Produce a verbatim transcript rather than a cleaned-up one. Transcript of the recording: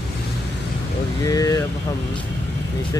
और ये अब हम नीचे।